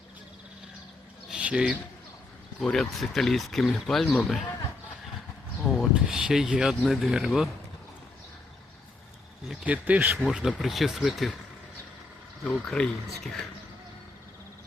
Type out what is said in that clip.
Ще й поряд з італійськими пальмами. От, ще є одне дерево, яке теж можна причислити до українських.